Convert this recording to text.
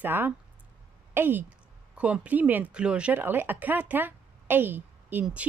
A complement closure ئەڵێ ئەکاتە A.